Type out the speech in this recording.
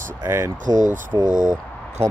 And calls for